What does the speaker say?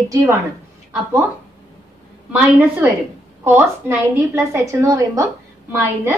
Negative ആണ്, അപ്പോ minus വരും. Cos 90 plus H എന്ന് പറയുമ്പോൾ മൈനസ്.